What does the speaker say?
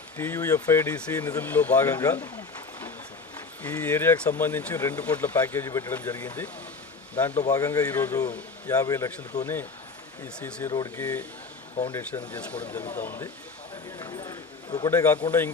TUFIDC నిధుల్లో భాగంగా ఈ ఏరియాకి సంబంధించి 2 కోట్ల ప్యాకేజీ పెట్టడం జరిగింది. దాంట్లో భాగంగా ఈరోజు 50 లక్షలతోని ఈ సీసీ రోడ్కి ఫౌండేషన్ చేసుకోవడం జరుగుతూ ఉంది. ఒకటే కాకుండా.